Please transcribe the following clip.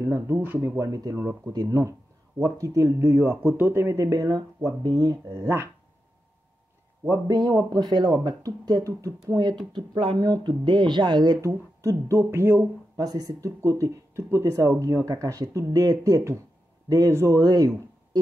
Nan douch oubyen pou al mete l yon lòt kote, non. W ap kite l deyò a. Kote w te mete beny lan, w ap benyen la. W ap benyen, w ap pran fèy la, w ap bat tout tèt ou, tout ponyèt ou, tout pla men w, tout dèyè jarèt ou, tout do pye w, paske se tout kote, tout kote sa yo giyon ka kache, tout dèyè tèt ou, dèyè zòrèy ou.